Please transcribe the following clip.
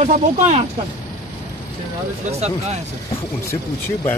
साहब वो कहाँ है आजकल? साहब कहाँ है सर? उनसे पूछिए।